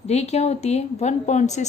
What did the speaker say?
रे क्या होती है, वन पॉइंट से।